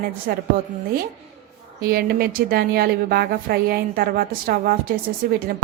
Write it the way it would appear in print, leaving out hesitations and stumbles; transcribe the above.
అనేది సరిపోతుంది. ఈ ఎండుమిర్చి, ధనియాలు ఇవి బాగా ఫ్రై అయిన తర్వాత స్టవ్ ఆఫ్ చేసేసి వీటిని